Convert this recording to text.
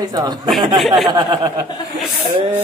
Guys, oh.